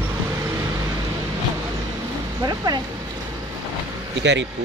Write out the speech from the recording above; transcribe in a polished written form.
Berapa nih? 3.000.